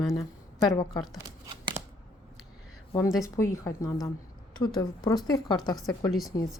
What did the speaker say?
Мене. Перша карта. Вам десь поїхати треба. Тут в простих картах це колісниця.